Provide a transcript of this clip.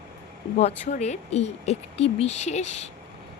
বছরের এই একটি বিশেষ।